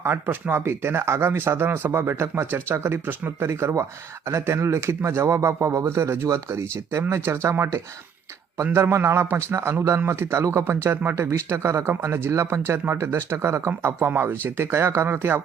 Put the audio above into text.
આઠ પ્રશ્નો આપી તેને આગામી સાધારણ સભા બેઠકમાં ચર્ચા કરી પ્રશ્નોત્તરી કરવા અને તેનો લેખિતમાં જવાબ આપવા બાબતે રજૂઆત કરી છે. તેમને ચર્ચા માટે 15માં નાણાં પંચના અનુદાનમાંથી તાલુકા પંચાયત માટે 20% રકમ અને જિલ્લા પંચાયત માટે 10% રકમ આપવામાં આવે છે, તે કયા કારણથી?